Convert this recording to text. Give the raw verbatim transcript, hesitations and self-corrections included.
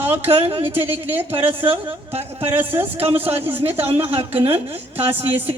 Halkın nitelikli parasız, parasız kamusal hizmet alma hakkının tasfiyesi.